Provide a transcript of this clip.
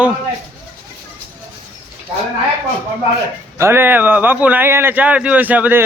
અરે બાપુ, ના, અહીંયા 4 દિવસ છે બધે.